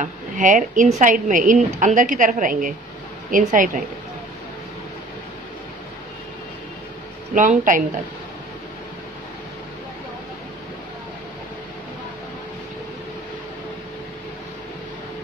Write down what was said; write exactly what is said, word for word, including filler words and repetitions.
Hair inside में, इन अंदर की तरफ रहेंगे, इनसाइड रहेंगे लॉन्ग टाइम तक।